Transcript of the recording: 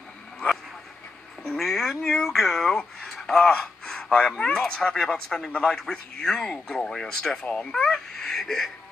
In you go. Ah, I am not happy about spending the night with you, Gloria Estefan.